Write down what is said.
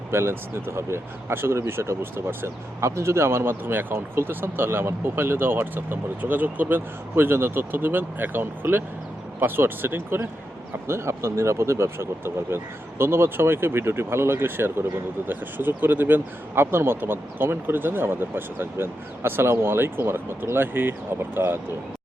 Balance নিতে হবে। আশা করি বিষয়টা বুঝতে পারছেন। আপনি যদি আমার মাধ্যমে অ্যাকাউন্ট খুলতে চান তাহলে আমার প্রোফাইলে দেওয়া হোয়াটসঅ্যাপ নম্বরে যোগাযোগ করবেন, প্রয়োজনীয় তথ্য দেবেন, অ্যাকাউন্ট খুলে পাসওয়ার্ড সেটিং করে আপনি আপনার নিরাপদে ব্যবসা করতে পারবেন। ধন্যবাদ সবাইকে। ভিডিওটি ভালো লাগলে শেয়ার করে বন্ধুদের দেখার সুযোগ করে দেবেন। আপনার মতামত কমেন্ট করে জানিয়ে আমাদের পাশে থাকবেন। আসসালামু আলাইকুম রহমতুল্লাহি আবরকাতুহু।